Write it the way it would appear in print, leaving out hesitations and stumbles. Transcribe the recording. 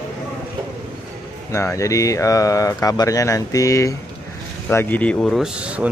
Nah, jadi kabarnya nanti lagi diurus.